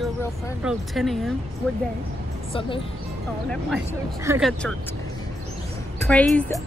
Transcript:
You're a real friend. Oh, 10 a.m. What day? Sunday. Oh, never mind. I got church. Praise.